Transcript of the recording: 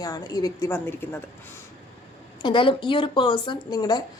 ഈ വ്യക്തി വന്നിരിക്കുന്നത്. എന്തായാലും ഈ ഒരു പേഴ്സൺ നിങ്ങളുടെ